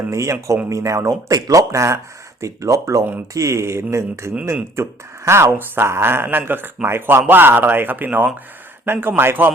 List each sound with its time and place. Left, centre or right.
0.1 s speech: right